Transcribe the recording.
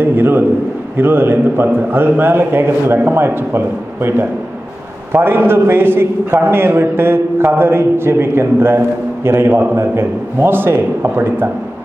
20, 20லேருந்து 10, அதுக்கு மேலே கேட்கறதுக்கு வெக்கமாயிடுச்சு போல போயிட்டார். பரிந்து பேசி கண்ணீர் விட்டு கதறி ஜெபிக்கின்ற இறைவாக்குனர்கள். மோசே அப்படித்தான்.